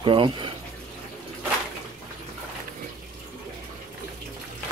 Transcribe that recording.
Ground.